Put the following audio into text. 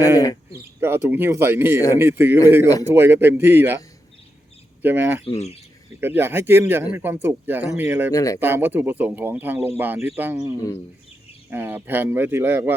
ก็เอาถุงหิ้วใส่นี่อันนี้ซื้อไปสองถ้วยก็เต็มที่แล้วใช่ไหม อืม ก็อยากให้กินอยากให้มีความสุข อยากให้มีอะไร นั่นแหละ ตามวัตถุประสงค์ของทางโรงพยาบาลที่ตั้ง อืม แผนไว้ทีแรกว่า